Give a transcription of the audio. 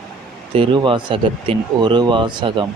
திருவாசகத்தின் ஒரு வாசகம்.